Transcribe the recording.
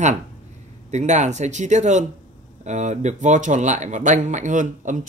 Hẳn. Tiếng đàn sẽ chi tiết hơn, được vo tròn lại và đanh mạnh hơn, âm.